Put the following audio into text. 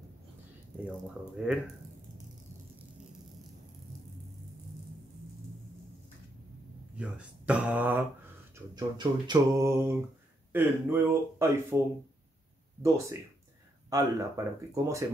Y vamos a ver. Ya está. Chon, chon, chon, chon. El nuevo iPhone 12. ¡Hala! Para que cómo se